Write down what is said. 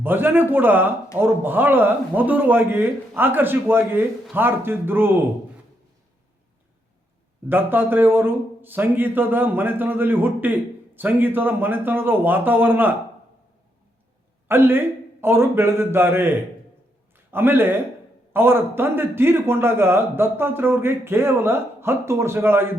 ಭಜನೆ ಕೂಡ ಅವರು ಬಹಳ ಮಧುರವಾಗಿ, ಆಕರ್ಷಕವಾಗಿ ಹಾಡ್ತಿದ್ರು. ದತ್ತಾತ್ರೇಯವರು ಸಂಗೀತದ ಮನೆತನದಲ್ಲಿ ಹುಟ್ಟಿ, ಸಂಗೀತದ ಮನೆತನದ ವಾತಾವರಣ ಅಲ್ಲಿ ಅವರು ಬೆಳೆದಿದ್ದಾರೆ. ಆಮೇಲೆ ಅವರ ತಂದೆ ತೀರಿಕೊಂಡಾಗ ದತ್ತಾತ್ರೇಯವರಿಗೆ ಕೇವಲ 10 ವರ್ಷಗಳಾಗಿದ್ದವು.